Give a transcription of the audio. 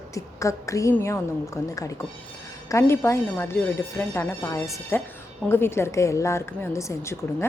திக்காக க்ரீமியாக வந்து உங்களுக்கு வந்து கிடைக்கும். கண்டிப்பாக இந்த மாதிரி ஒரு டிஃப்ரெண்ட்டான பாயாசத்தை உங்கள் வீட்டில் இருக்க எல்லாருக்குமே வந்து செஞ்சு கொடுங்க.